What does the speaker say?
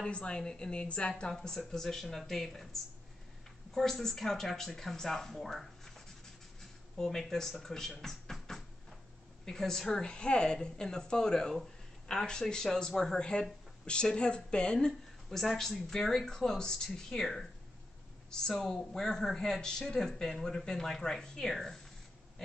Body's lying in the exact opposite position of David's. Of course, this couch actually comes out more. We'll make this the cushions. Because her head in the photo actually shows where her head should have been was actually very close to here. So where her head should have been would have been like right here.